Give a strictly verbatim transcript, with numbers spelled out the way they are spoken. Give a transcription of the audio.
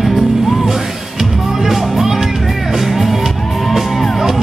Come on, y'all, party in here.